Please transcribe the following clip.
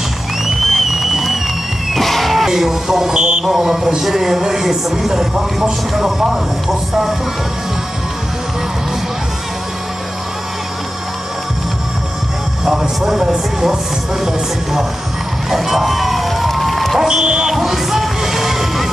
И от толкова много напрежение и енергия самите реклами почнаха да падат. Какво става тук? Абе, 150 кила с 150 кила. Е това. Може да аплодисменти!